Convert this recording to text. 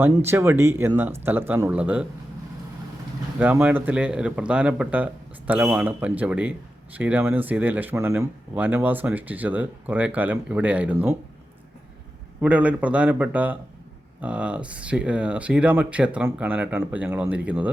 പഞ്ചവടി എന്ന സ്ഥലത്താണുള്ളത്. രാമായണത്തിലെ ഒരു പ്രധാനപ്പെട്ട സ്ഥലമാണ് പഞ്ചവടി. ശ്രീരാമനും സീതയും ലക്ഷ്മണനും വനവാസം അനുഷ്ഠിച്ചത് കുറേ കാലം ഇവിടെയായിരുന്നു. ഇവിടെയുള്ളൊരു പ്രധാനപ്പെട്ട ശ്രീരാമക്ഷേത്രം കാണാനായിട്ടാണ് ഇപ്പോൾ ഞങ്ങൾ വന്നിരിക്കുന്നത്.